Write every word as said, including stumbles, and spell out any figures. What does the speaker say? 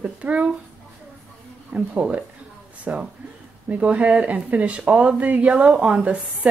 It through and pull it. So let me go ahead and finish all of the yellow on the